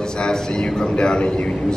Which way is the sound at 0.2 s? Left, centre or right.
Left.